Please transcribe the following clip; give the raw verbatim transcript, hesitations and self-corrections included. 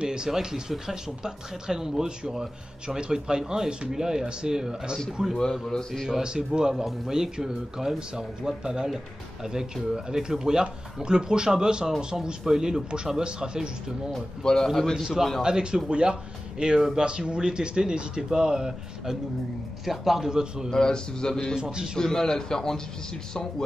Mais c'est vrai que les secrets sont pas très très nombreux sur, euh, sur Metroid Prime un et celui-là est assez, euh, assez cool Ouais, voilà, c'est ça. et Assez beau à voir. Donc vous voyez que quand même ça envoie pas mal avec, euh, avec le brouillard. Donc le prochain boss, hein, sans vous spoiler, le prochain boss sera fait justement euh, au niveau de Voilà, avec ce brouillard. l'histoire Avec ce brouillard. Et euh, bah, si vous voulez tester, n'hésitez pas euh, à nous faire part de votre, Voilà, si vous avez votre ressenti sur le plus de mal à le faire en difficile sans ou